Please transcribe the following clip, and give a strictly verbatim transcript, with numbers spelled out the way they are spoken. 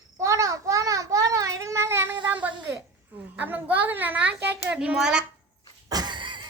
போறோம் போறோம் போறோம். இதுக்கு மேல எனக்கு தான் பங்கு. அப்புறம் கோகுல நான் கேட்க நீ முதல்ல.